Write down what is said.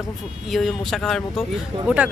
এরকম ইয়ে মশা খাওয়ার মতো গোটা।